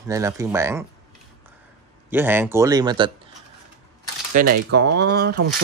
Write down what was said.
Đây là phiên bản giới hạn của Limited. Cây này có thông số.